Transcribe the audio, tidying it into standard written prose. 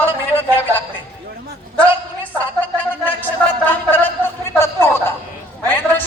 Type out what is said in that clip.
मेहनत घ्यावी लागते. जर तुम्ही सातत्यानं त्या क्षेत्रात काम कराल तर तुम्ही तज्ञ होता. महेंद्र.